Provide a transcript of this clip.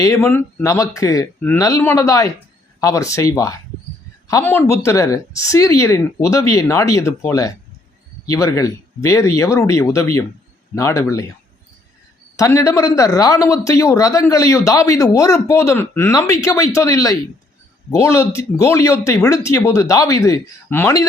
தேவன் நமக்கு நல்மனதாய் அவர் செய்வார். அம்மோன் புத்திரர் சீரியரின் உதவியை நாடியது போல இவர்கள் வேறு எவருடைய உதவியும் நாடவில்லையா. தன்னிடமிருந்த இராணுவத்தையோ ரதங்களையோ தாவீது ஒருபோதும் நம்பிக்கை வைத்ததில்லை. கோலியாத்தை வீழ்த்திய போது தாவீது மனித